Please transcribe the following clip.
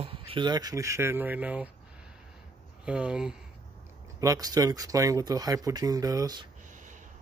She's actually shedding right now. But I can still explain what the hypogene does.